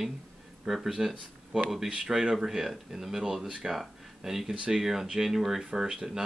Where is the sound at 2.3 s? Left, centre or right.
Centre.